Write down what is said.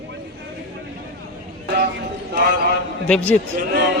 Debjit.